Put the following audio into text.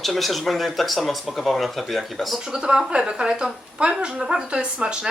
Czy myślę, że będzie tak samo smakowało na chlebie, jak i bez? Bo przygotowałam chlebek, ale to powiem, że naprawdę to jest smaczne.